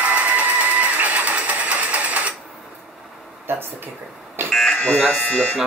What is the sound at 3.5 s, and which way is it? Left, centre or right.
Speech, right.